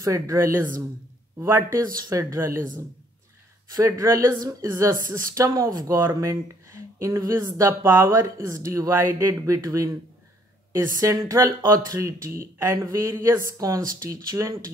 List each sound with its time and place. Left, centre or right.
0.0 s speech: right
2.0 s speech: right
3.7 s speech: right
4.3 s a woman's voice: right
4.7 s speech: right
8.2 s speech: right
12.7 s speech: right
13.1 s speech: right
13.6 s speech: right